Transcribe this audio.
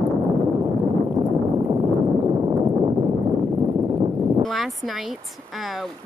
Last night,